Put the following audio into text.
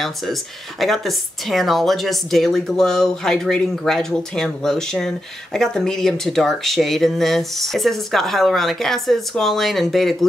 Ounces. I got this Tanologist Daily Glow Hydrating Gradual Tan Lotion. I got the medium to dark shade in this. It says it's got hyaluronic acid, squalane, and beta